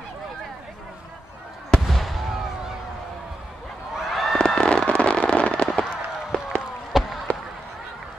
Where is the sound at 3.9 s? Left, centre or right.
Centre.